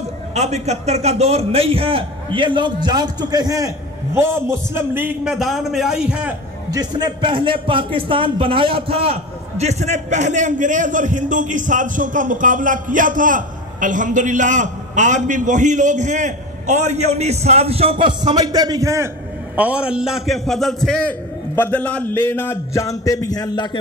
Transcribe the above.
अब 71 का दौर नहीं है, ये लोग जाग चुके हैं। वो मुस्लिम लीग मैदान में आई है जिसने पहले पाकिस्तान बनाया था, जिसने पहले अंग्रेज और हिंदू की साजिशों का मुकाबला किया था। अल्हम्दुलिल्लाह आज भी वही लोग हैं और ये उन्हीं साजिशों को समझते भी हैं और अल्लाह के फजल से बदला लेना जानते भी हैं। अल्लाह के।